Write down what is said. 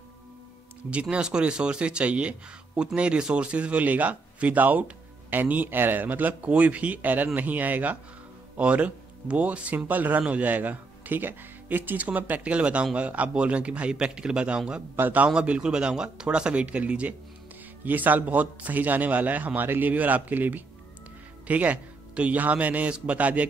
जितने उसको रिसोर्सेज चाहिए उतने रिसोर्सेज वो लेगा without any error, मतलब कोई भी एरर नहीं आएगा और वो सिंपल रन हो जाएगा, ठीक है। इस चीज़ को मैं प्रैक्टिकल बताऊंगा। आप बोल रहे हैं कि भाई प्रैक्टिकल बताऊंगा, बताऊंगा, बिल्कुल बताऊंगा, थोड़ा सा वेट कर लीजिए। ये साल बहुत सही जाने वाला है हमारे लिए भी और आपके लिए भी, ठीक है। तो यहाँ मैंने इसको बता दिया।